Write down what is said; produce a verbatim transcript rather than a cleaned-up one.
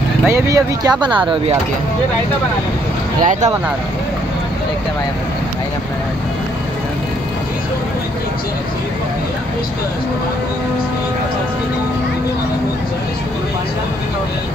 भाई अभी अभी क्या बना रहे हो अभी आप? ये ये रायता बना रहे हैं। रायता बना रहे हो। देखते हैं भाई, भाई ने अपना रायता।